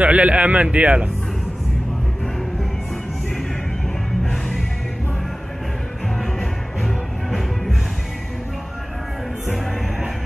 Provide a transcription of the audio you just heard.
على الأمان ديالها.